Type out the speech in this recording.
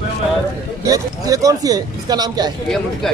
ये कौन सी है, इसका नाम क्या है? ये मुश्का।